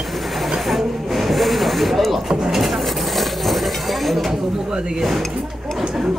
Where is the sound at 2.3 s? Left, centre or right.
Centre.